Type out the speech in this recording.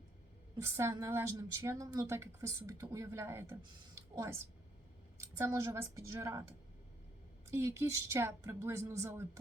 все належним чином, ну так як ви собі то уявляєте. Ось, це може вас піджирати. І які ще приблизно залипухи.